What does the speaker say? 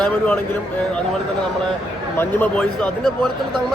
ആണെങ്കിലും അതുപോലെ തന്നെ നമ്മളെ മഞ്ഞുമ്മൽ ബോയ്സ്, അതിന്റെ പോലെ തന്നെ.